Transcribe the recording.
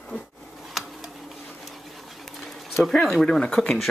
So apparently we're doing a cooking show.